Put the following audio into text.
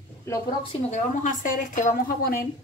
Lo próximo que vamos a hacer es que vamos a poner